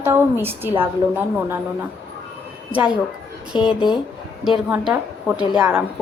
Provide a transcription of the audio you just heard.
মিষ্টি লাগলো না, নোনা নোনা। যাই হোক, খেয়ে দিয়ে 1.5 ঘন্টা হোটেলে আরাম।